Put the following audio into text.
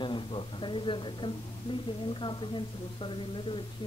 But he's a completely incomprehensible sort of illiterate.